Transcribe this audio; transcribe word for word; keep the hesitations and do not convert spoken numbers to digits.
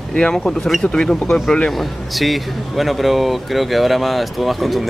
Digamos, con tu servicio tuviste un poco de problemas. Sí, bueno, pero creo que ahora más estuvo más contundente.